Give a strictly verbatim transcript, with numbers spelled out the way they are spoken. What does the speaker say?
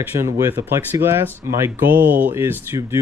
With a plexiglass. My goal is to do